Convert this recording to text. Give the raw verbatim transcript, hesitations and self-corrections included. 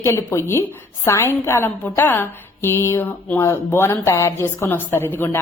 వెళ్ళిపోయి సాయంకాలం పూట ఈ బోనం తయారు చేసుకొని వస్తారు. ఇదిగోండి.